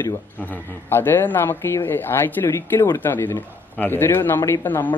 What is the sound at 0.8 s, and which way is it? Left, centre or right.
Speech, left.